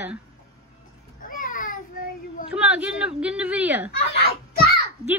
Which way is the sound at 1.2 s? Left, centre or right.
Left.